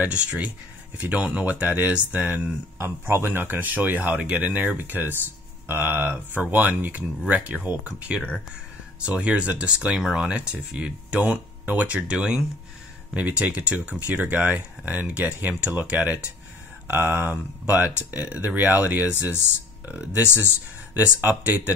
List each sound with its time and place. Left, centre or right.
0.0 s speech: centre
20.2 s speech: left
20.9 s speech: right